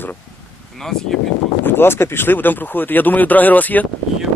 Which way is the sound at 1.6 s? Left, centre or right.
Left.